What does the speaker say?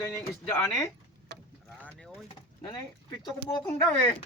Ning isda ani. Rani oy. Nanay, pito ko buokong daw eh.